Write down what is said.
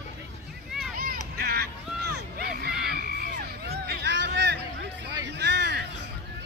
Hey, Alex!